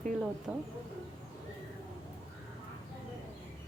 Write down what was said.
Feel होतं.